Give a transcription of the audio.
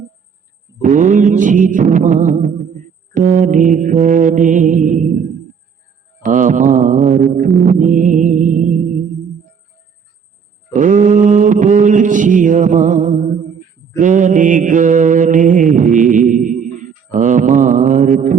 বলছি তোমার কানে কানে আমার তুমি। ও বলছি আমার গানে গানে আমার।